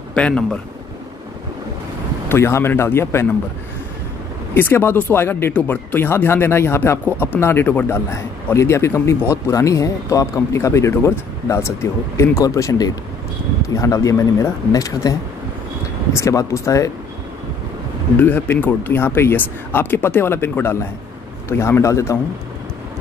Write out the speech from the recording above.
Pan number, तो यहाँ मैंने डाल दिया पैन नंबर। इसके बाद दोस्तों आएगा date of birth. तो यहाँ ध्यान देना है, यहाँ पे आपको अपना date of birth डालना है, और यदि आपकी कंपनी बहुत पुरानी है तो आप कंपनी का भी date of birth डाल सकते हो। इनकॉर्पोरेशन डेट, तो यहाँ डाल दिया मैंने मेरा। नेक्स्ट करते हैं। इसके बाद पूछता है do you have pin code, तो यहाँ पे येस, आपके पते वाला पिन कोड डालना है, तो यहाँ मैं डाल देता हूँ।